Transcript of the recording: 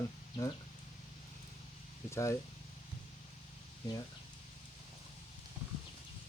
นะ ไปใช้ เนี่ย